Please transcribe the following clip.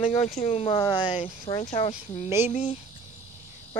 Gonna go to my friend's house, maybe.